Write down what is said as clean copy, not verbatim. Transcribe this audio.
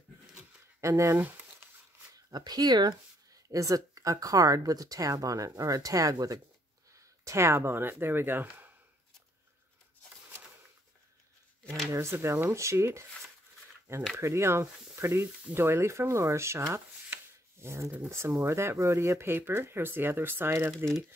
And then up here is a card with a tab on it, or a tag with a tab on it. There we go. And there's a vellum sheet and the pretty doily from Laura's shop. And then some more of that Rhodia paper. Here's the other side of the